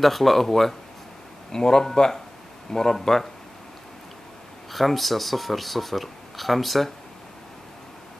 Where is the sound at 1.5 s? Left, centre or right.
Left.